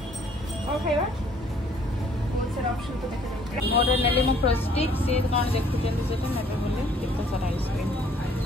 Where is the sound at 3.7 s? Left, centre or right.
Centre.